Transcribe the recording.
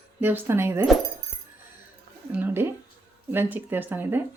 ದೇವಸ್ಥಾನ ಇದೆ ನೋಡಿ, ಇಲ್ಲೊಂದು ಚಿಕ್ಕ ದೇವಸ್ಥಾನ ಇದೆ.